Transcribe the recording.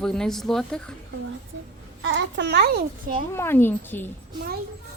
Злотих. А это маленькие? Маленький. Маленькие.